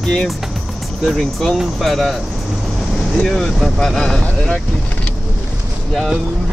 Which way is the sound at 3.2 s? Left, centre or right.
Centre.